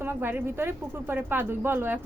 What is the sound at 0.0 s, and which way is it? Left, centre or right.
Speech, right.